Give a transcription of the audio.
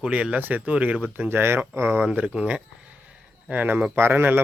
கூலி எல்லாம் சேர்த்து ஒரு 25,000 வந்திருக்குங்க. நம்ம பறை நல்லா.